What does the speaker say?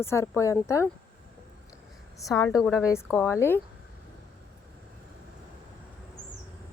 సరిపోయేంత సాల్ట్ కూడా వేసుకోవాలి.